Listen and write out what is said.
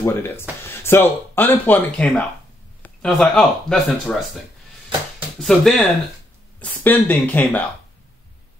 What it is. So unemployment came out. I was like, oh, that's interesting. So then spending came out.